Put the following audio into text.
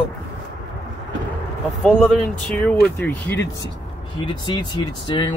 A full leather interior with your heated seats, heated steering